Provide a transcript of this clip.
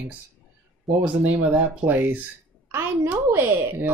What was the name of that place? I know it. Yeah.